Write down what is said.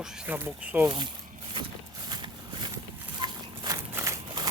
Щось набуксовано.